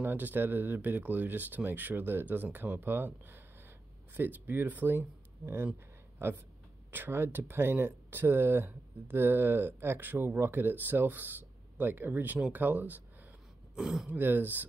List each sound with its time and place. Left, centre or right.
0.0 s speech: right
6.9 s speech: right
13.7 s speech: centre
14.0 s speech: right